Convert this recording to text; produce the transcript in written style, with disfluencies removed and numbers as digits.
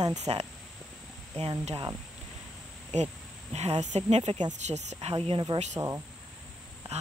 Sunset. And it has significance just how universal.